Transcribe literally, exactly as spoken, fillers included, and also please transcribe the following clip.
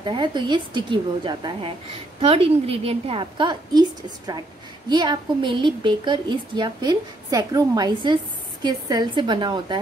है तो ये स्टिकी हो जाता है। थर्ड इंग्रेडिएंट है आपका ईस्ट एक्सट्रैक्ट। ये आपको mainly baker east या फिर सैक्रोमाइसिस के सेल से बना होता है।